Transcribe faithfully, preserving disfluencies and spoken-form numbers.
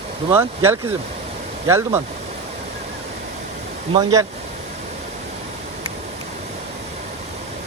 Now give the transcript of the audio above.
Duman gel kızım. Gel Duman. Duman gel.